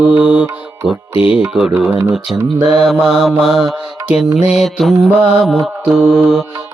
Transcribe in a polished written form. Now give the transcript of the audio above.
ಕೊಟ್ಟೆ ಕೊಡುವನು ಚಂದ ಮಾಮ ಕೆನ್ನೆ ತುಂಬ ಮುತ್ತು.